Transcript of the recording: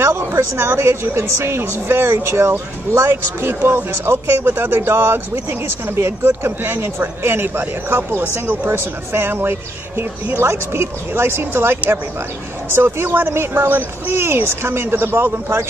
Mellow personality, as you can see, he's very chill, likes people, he's okay with other dogs. We think he's going to be a good companion for anybody, a couple, a single person, a family. He likes people. He seems to like everybody. So if you want to meet Merlin, please come into the Baldwin Park.